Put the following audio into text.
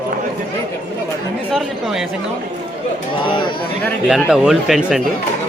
వీళ్ళంతా old friends అండి.